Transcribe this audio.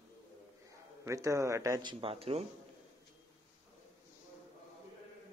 with a attached bathroom.